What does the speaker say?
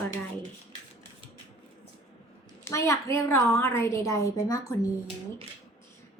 อะไร ไม่อยากเรียกร้องอะไรใด ๆ ไปมากกว่านี้